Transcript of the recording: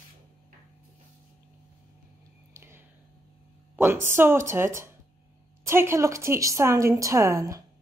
Once sorted, take a look at each sound in turn.